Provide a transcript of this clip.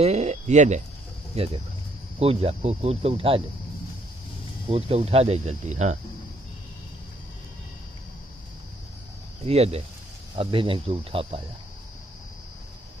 ये ले, ये देखो, कूद जा, कूद के उठा दे, कूद के उठा दे जल्दी। हाँ ये दे, अब भी नहीं तो उठा पाया।